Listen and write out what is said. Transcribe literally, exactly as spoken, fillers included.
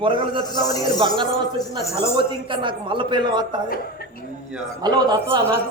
పొరగలు చచ్చుదామని కానీ బంగారం వస్తుంది. నా కల పోతే ఇంకా నాకు మళ్ళీ పేర్లు వస్తాది, మళ్ళీ వస్తుందా నాకు?